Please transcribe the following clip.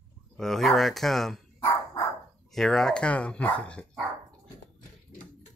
Well, here I come. Here I come.